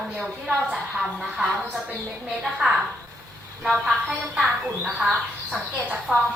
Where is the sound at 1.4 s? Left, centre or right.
Centre.